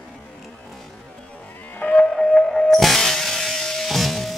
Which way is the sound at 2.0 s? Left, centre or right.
Centre.